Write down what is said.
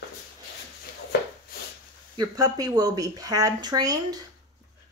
Your puppy will be pad trained.